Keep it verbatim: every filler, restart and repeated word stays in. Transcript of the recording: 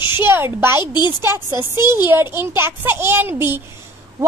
Shared by these taxa. See here in taxa A and B,